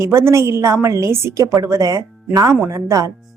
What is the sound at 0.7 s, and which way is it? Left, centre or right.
Speech, right.